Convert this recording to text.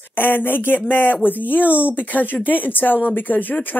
And they get mad with you because you didn't tell them, because you're trying